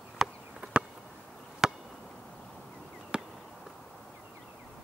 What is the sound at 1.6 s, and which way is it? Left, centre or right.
Chop, centre.